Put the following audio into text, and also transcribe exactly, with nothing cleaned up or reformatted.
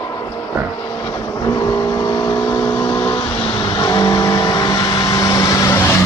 (no speech)